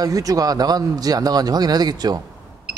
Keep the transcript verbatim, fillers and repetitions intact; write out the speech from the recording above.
휴즈가 나간지 안 나간지 확인해야 되겠죠.